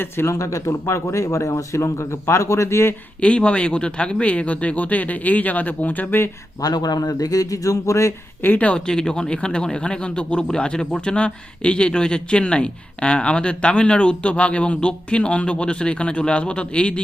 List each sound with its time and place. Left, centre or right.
0.3 s speech: left
3.2 s speech: left
6.6 s a man's voice: left
8.4 s speech: left
8.7 s speech: centre